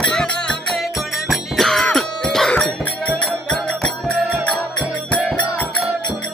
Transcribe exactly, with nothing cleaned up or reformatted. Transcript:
पेड़ा में गुण मिलियो।